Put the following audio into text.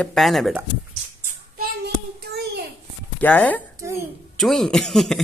Pen है बेटा। Pen नहीं, चुई है। क्या है? चुई। चुई।